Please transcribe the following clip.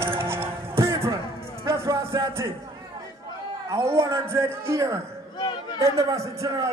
People, that's what I said. A 100 year. They never see General.